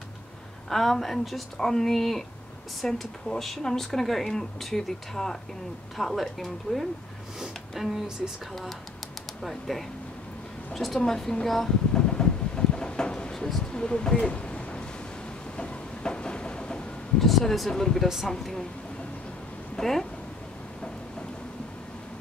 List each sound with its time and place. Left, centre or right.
0.7 s speech: centre
9.4 s speech: centre
11.9 s a sound: centre
15.5 s train: left
17.2 s speech: centre
18.0 s speech: centre
18.3 s speech: centre
19.8 s speech: centre